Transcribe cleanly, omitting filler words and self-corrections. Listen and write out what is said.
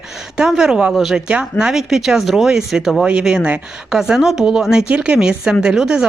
Там вирувало життя навіть під час Другої світової війни. Казино було не тільки місцем, де люди